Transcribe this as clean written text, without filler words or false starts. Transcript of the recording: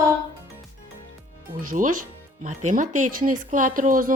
У Жуж математичний склад розуму.